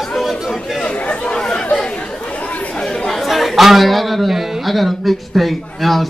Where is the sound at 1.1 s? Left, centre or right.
Left.